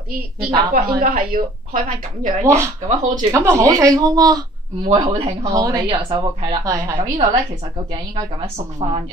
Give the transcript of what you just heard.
啲肩胛骨應該係要開翻咁樣嘅，咁樣 hold 住。咁咪好挺胸咯。唔會好挺胸，你呢個手腹係啦。咁呢度咧，其實個頸應該咁樣縮翻嘅。